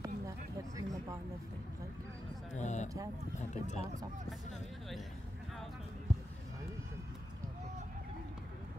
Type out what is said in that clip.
In the bottom of the, like, number 10. I think It bounced off the stick. Yeah.